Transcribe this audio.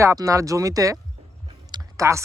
আপনার জমিতে কাজ।